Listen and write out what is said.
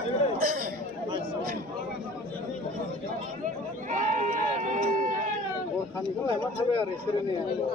Gorkhani khe laima thabai are sere ne.